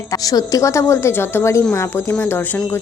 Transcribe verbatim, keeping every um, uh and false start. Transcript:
সত্যি কথা বলতে যতবারই মা প্রতিমা দর্শন করছি।